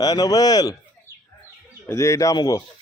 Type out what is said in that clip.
হ্যাঁ নোবেল, এই যে এটা আমাগো।